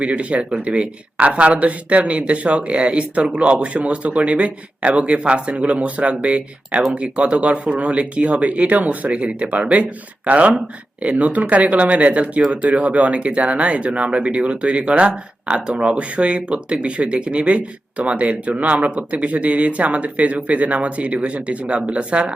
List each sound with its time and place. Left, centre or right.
0.0 s speech: right